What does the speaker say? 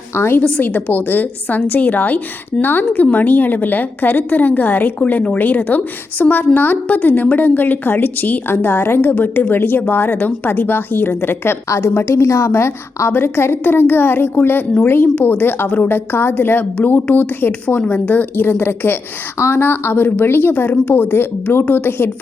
ஆய்வு செய்த போது சஞ்சய் ராய் 4 மணி அளவில் கருத்தரங்கு அறைக்குள்ள நுழையிறதும் சுமார் 40 நிமிடங்கள் கழிச்சு அந்த அரங்கை விட்டு வெளியே வாரதும் பதிவாகி இருந்திருக்கு. அது மட்டும் இல்லாம அவர் கருத்தரங்கு அறைக்குள்ள நுழையும் போது அவரோட காதுல ப்ளூடூத் ஹெட்ஃபோன் இருந்திருக்கு. ஆனா அவர் வெளியே வரும்போது ப்ளூடூத்.